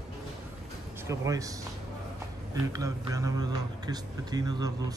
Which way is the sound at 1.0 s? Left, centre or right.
Centre.